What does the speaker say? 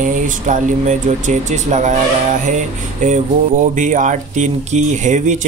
इस ट्राली में जो चेचिस लगाया गया है वो भी 8-3 की हेवी।